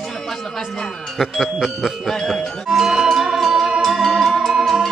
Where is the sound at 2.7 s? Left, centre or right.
Centre.